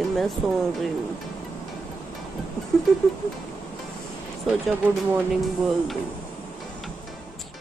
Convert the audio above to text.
मैं सो रही हूँ। सोचा गुड मॉर्निंग बोल दूँ।